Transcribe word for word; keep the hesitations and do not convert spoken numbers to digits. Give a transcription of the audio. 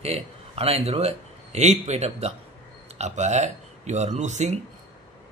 Okay, ஆனால் இந்த தடவை எயிட் பெய்ட் அப் தான். அப்போ you are losing.